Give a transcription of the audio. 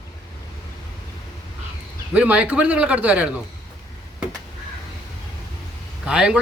ഇവർ മയക്കുമരുന്നുകളൊക്കെ അടുത്തുകാരായിരുന്നോ? കായംകുളം.